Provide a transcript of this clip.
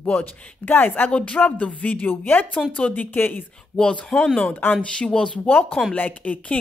Watch. Guys, I go drop the video where Tonto Dikeh was honored and she was welcomed like a king.